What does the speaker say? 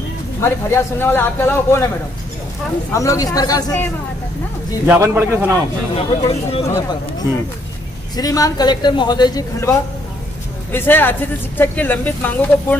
हमारी फरियाद सुनने वाले आपके अलावा कौन है मैडम? हम लोग इस प्रकार से ज्ञापन पढ़ के सुनाओ। श्रीमान कलेक्टर महोदय जी खंडवा, विषय अतिथि शिक्षक की लंबित मांगों को पूर्ण।